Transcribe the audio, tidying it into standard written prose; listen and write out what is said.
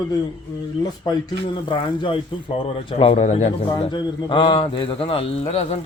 ഉള്ള സ്പൈക്കിൽ നിന്ന് ബ്രാഞ്ച് ആയിട്ടും ഫ്ലവർ വരാൻ ഫ്ലവർ വരാൻ ചാൻസ് ഉണ്ട്. ബ്രാഞ്ചായി വരുന്ന. ആ, ദേ ഇതൊക്കെ നല്ല രസമുണ്ട്.